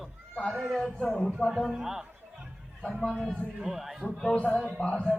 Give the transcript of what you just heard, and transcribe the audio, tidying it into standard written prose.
कार्यालयाचं उद्घाटन सन्मान्य श्री उद्धव साहेब बाळासाहेब.